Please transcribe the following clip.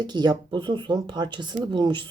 Ki yapbozun son parçasını bulmuşsun.